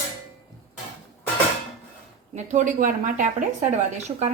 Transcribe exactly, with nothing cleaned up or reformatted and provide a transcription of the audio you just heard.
ને થોડીક વાર માટે આપણે સડવા દઈશું, કારણ.